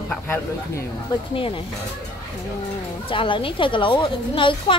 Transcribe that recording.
ផាក់ផែលដូចគ្នា ដូចគ្នាណាចាឥឡូវនេះធ្វើគីឡូនៅខ្វះ។